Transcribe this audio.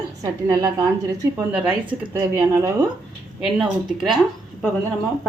சட்டி நல்லா காஞ்சிருச்சு. இப்போ இந்த ரைஸுக்கு தேவையான அளவு எண்ணெய் ஊற்றிக்கிறேன். இப்போ வந்து நம்ம